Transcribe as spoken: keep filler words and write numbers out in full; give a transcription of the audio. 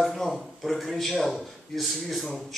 Окном прокричал и свистнул.